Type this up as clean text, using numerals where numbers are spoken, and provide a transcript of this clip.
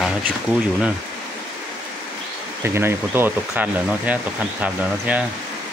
Chỉ cúอยู่nè. Thì cái này có tổ tổ khăn là nó thế, tổ khăn thạp là nó thế.